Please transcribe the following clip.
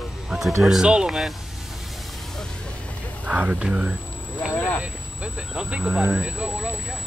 What to do. Solo, man. How to do it. Don't think about it.